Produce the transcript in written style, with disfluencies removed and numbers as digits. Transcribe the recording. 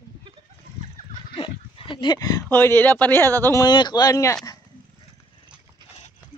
Hoy, di na parehas atong mga kuan nga.